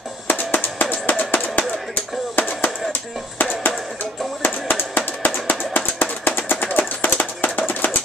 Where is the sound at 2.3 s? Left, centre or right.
Left.